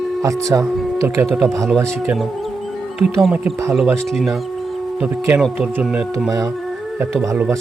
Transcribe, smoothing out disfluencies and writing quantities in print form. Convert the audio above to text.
আচ্ছা, তোকে এতটা ভালোবাসি কেন? তুই তো আমাকে ভালোবাসলি না, তবে কেন তোর জন্য এত মায়া, এত ভালোবাসা?